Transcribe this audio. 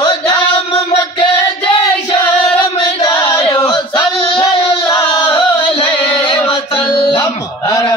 ڄام مڪي جي شهر ۾ ڄايو صلي الله عليه وسلم.